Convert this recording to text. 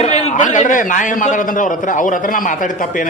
ಹಂಗಲ್ರಿ, ನಾ ಏನ್ ಮಾತಾಡತನ್ರಿ ಅವ್ರ ಹತ್ರ ನಾ ಮಾತಾಡಿ ತಪ್ಪ.